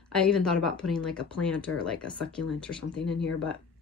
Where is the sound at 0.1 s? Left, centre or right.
Centre.